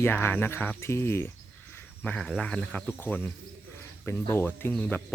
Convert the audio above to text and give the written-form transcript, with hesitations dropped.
ยานะครับที่ มหาราชนะครับ ทุกคน เป็นโบสถ์ที่มีแบบ